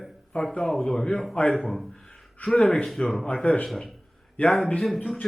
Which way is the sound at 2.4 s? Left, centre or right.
Centre.